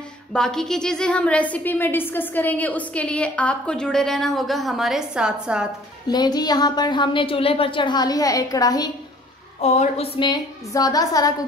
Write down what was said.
बाकी की चीज़ें हम रेसिपी में डिस्कस करेंगे, उसके लिए आपको जुड़े रहना होगा हमारे साथ साथ। ले जी, यहाँ पर हमने चूल्हे पर चढ़ा ली है एक कढ़ाई और उसमें ज़्यादा सारा।